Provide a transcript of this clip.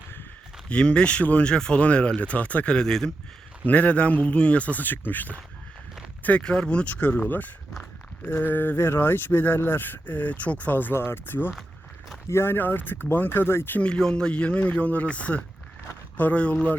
25 yıl önce falan herhalde Tahtakale'deydim. Nereden bulduğun yasası çıkmıştı. Tekrar bunu çıkarıyorlar. Ve raiç bedeller çok fazla artıyor. Yani artık bankada 2 milyonla 20 milyon arası para yollar.